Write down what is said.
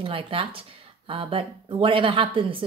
Like that. But whatever happens,